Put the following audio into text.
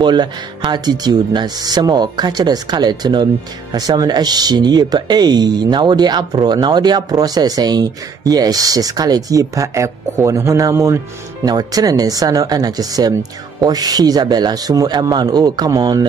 Attitude na asɛm a ɔka kyerɛ Scarlett no, asɛm no ahyi no yie pa. Ei, na wode aporɔ, na wode aporɔ sɛ sɛn? Yɛ ɛhye Scarlett yie pa, ɛkɔ ne honam mu na ɔtene ne nsa no, ɛna kyɛ sɛ ɔhwe Isabella so mu ɛma no. Oh, come on.